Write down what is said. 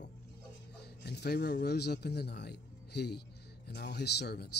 And Pharaoh rose up in the night, he and all his servants.